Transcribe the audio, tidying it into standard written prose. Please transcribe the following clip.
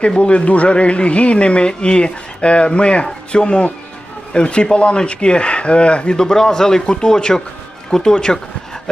Були дуже релігійними, і ми в цій паланочці відобразили куточок.